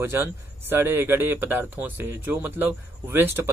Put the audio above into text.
भोजन सड़े गड़े पदार्थों से, जो मतलब वेस्ट।